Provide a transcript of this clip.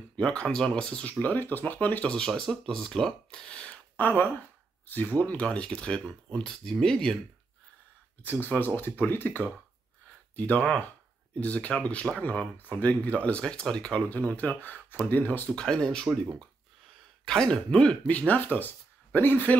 Ja, kann sein, rassistisch beleidigt, das macht man nicht, das ist scheiße, das ist klar. Aber sie wurden gar nicht getreten. Und die Medien, beziehungsweise auch die Politiker, die da in diese Kerbe geschlagen haben, von wegen wieder alles rechtsradikal und hin und her, von denen hörst du keine Entschuldigung. Keine, null, mich nervt das. Wenn ich einen Fehler